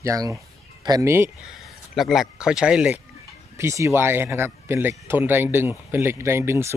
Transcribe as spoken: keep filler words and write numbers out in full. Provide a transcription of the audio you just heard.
อย่างแผ่นนี้ หลักๆเขาใช้เหล็ก พี ซี วาย นะครับ เป็นเหล็กทนแรงดึง เป็นเหล็กแรงดึงสูง